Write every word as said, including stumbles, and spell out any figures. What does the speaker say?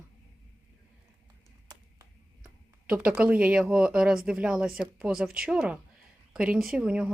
Тобто, коли я його роздивлялася позавчора, корінців у нього